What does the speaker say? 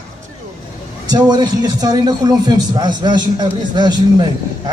التواريخ اللي اختارينا كلهم فيهم 7، 27 ابريل، 27 ماي.